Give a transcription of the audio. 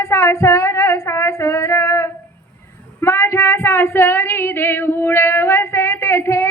सासर सासर, माझ्या सासरी देऊळ वसे तेथे.